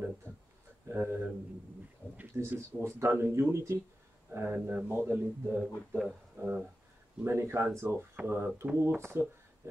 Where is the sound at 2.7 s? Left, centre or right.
Right.